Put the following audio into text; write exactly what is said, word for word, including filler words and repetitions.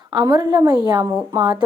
అమరులమయ్యాము. మాతో.